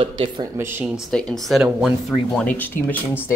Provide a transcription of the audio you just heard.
But different machines, they instead of 131 HT machines, they